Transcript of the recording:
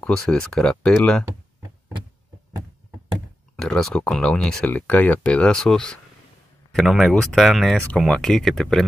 Se descarapela. Le rasco con la uña y se le cae a pedazos. Que no me gustan es como aquí, que te prende.